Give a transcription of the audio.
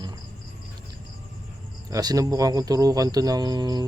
Sinubukan kong turukan to ng